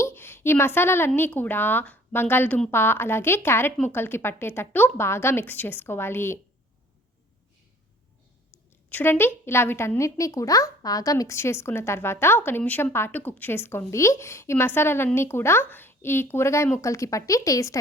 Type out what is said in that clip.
ఈ మసాలాలన్నీ కూడా బంగాళదుంప అలాగే క్యారెట్ ముక్కలకి పట్టేటట్టు బాగా మిక్స్ చేసుకోవాలి. చూడండి, ఇలా వీటన్నిటినీ కూడా బాగా మిక్స్ చేసుకున్న తర్వాత ఒక నిమిషం పాటు కుక్ చేసుకోండి. ఈ మసాలాలన్నీ కూడా ఈ కూరగాయ ముక్కలకి పట్టి టేస్ట్.